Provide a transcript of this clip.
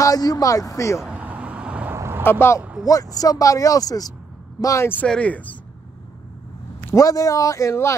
How you might feel about what somebody else's mindset is, where they are in life.